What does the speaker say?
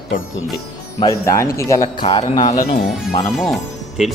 ఏర్పడుతుంది. మరి దానికి గల కారణాలను మనము.